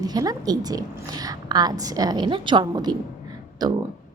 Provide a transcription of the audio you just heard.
খেলাম, এই যে আজ এনার জন্মদিন। তো।